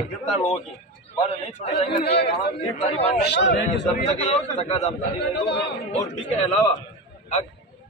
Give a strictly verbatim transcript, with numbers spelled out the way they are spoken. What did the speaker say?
गिरफ्तार लोगों की बाहर नहीं छोड़ा जाएगा, गिरफ्तारी बाहर नहीं छोड़ा जाएगा जब तक ये चक्का जाम जारी रहेगा। और बी के अलावा।